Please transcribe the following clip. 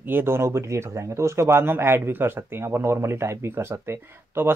ये दोनों भी डिलीट हो जाएंगे। तो उसके बाद में हम ऐड भी कर सकते हैं, यहाँ पर नॉर्मली टाइप भी कर सकते हैं। तो बस।